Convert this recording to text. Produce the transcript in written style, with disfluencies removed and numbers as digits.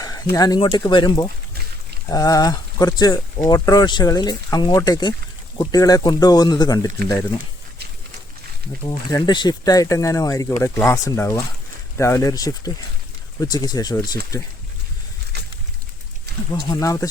ഞാൻ ഇങ്ങോട്ടേക്ക് വരുമ്പോൾ കുറച്ച് ഓട്ടോറിക്ഷകളിൽ അങ്ങോട്ടേക്ക് കുട്ടികളെ കൊണ്ടുപോകുന്നത് കണ്ടിട്ടുണ്ടായിരുന്നു. അപ്പോൾ രണ്ട് ഷിഫ്റ്റായിട്ടെങ്ങാനും ആയിരിക്കും ഇവിടെ ക്ലാസ് ഉണ്ടാവുക. രാവിലെ ഒരു ഷിഫ്റ്റ്, ഉച്ചയ്ക്ക് ശേഷം ഒരു ഷിഫ്റ്റ്. അപ്പോൾ ഒന്നാമത്തെ